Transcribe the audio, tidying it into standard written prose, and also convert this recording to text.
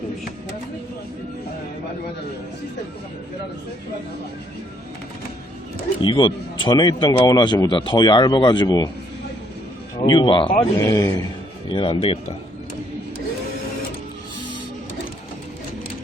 이거 전에 있던 가오나시보다 더 얇아가지고 이거 봐. 빠지네. 에이, 얘는 안 되겠다.